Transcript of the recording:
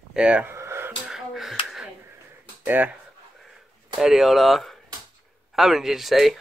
Yeah. Yeah. There they all are. How many did you say?